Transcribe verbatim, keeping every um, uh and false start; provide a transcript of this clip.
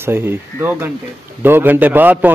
सही। दो घंटे। दो घंटे बाद।